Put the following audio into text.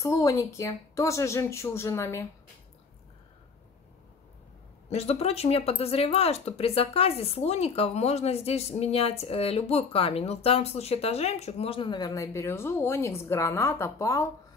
Слоники тоже жемчужинами. Между прочим, я подозреваю, что при заказе слоников можно здесь менять любой камень. Но в данном случае это жемчуг, можно, наверное, бирюзу, оникс, гранат, опал.